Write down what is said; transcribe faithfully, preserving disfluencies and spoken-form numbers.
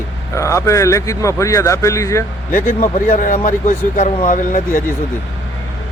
આપે લેખિતમાં ફરિયાદ આપેલી છે? લેખિતમાં ફરિયાદ અમારી કોઈ સ્વીકારવામાં આવેલ નથી હજી સુધી.